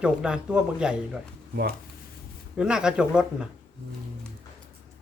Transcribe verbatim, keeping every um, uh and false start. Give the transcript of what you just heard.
จกนะตัวบักใหญ่ด้วย บ่ อยู่หน้ากระจกรถนะ อืม